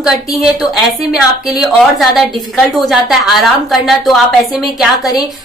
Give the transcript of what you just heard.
करती हैं तो ऐसे में आपके लिए और ज्यादा डिफिकल्ट हो जाता है आराम करना। तो आप ऐसे में क्या करें,